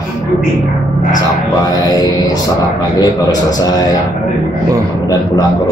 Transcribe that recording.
Sampai salat maghrib baru selesai. Kemudian pulang ke